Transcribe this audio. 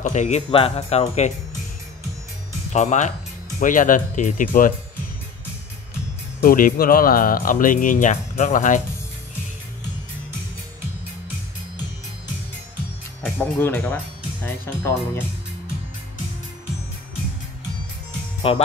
Có thể ghép vang hát karaoke thoải mái với gia đình thì tuyệt vời. Ưu điểm của nó là âm ly nghe nhạc rất là hay. Bóng gương này các bác, đấy, sáng tròn luôn nha. Rồi.